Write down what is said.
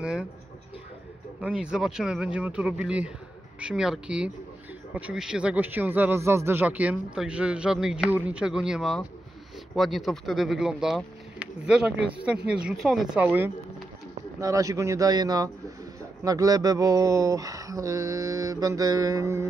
No nic, zobaczymy, będziemy tu robili przymiarki. Oczywiście zagości on zaraz za zderzakiem, także żadnych dziur, niczego nie ma. Ładnie to wtedy wygląda. Zderzak jest wstępnie zrzucony cały. Na razie go nie daję na glebę, bo będę